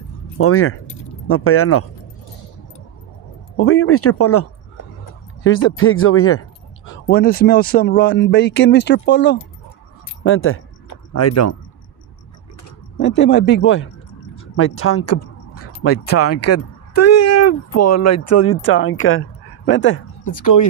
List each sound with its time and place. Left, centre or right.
0.4 s speech: left
3.5 s speech: left
13.0 s speech: centre
20.2 s speech: left